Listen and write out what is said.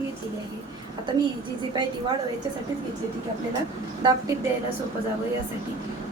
घेतलेली आहे. आता मी जी झीप आहे ती वाढव याच्यासाठीच घेतली होती की आपल्याला दापटीप द्यायला सोपं जावं यासाठी.